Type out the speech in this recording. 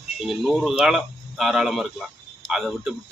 நீங்கள் 100 காலம் தாராளமாக இருக்கலாம். அதை விட்டுவிட்டு.